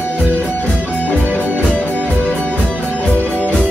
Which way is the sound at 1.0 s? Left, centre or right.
Left.